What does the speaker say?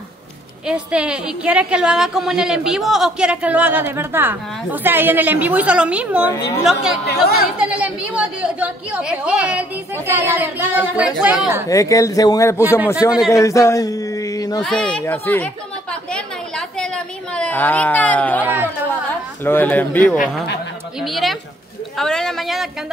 ¿Y quiere que lo haga como en el en vivo o quiere que lo haga de verdad? O sea, y en el en vivo hizo lo mismo. Lo que dice en el en vivo, yo aquí o peor. Es que él dice que o sea, la verdad de la respuesta. Es que él, según él, puso emoción de que está y no sé, y así. Es como paterna y la hace la misma de ahorita. Yo no le voy a dar. Lo del en vivo, ajá. Y miren, ahora en la mañana que anda.